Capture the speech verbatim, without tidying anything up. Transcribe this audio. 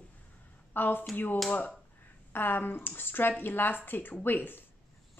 of your um, strap elastic width.